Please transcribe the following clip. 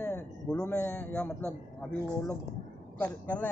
स्कूलों में या मतलब अभी वो लोग कर रहे हैं।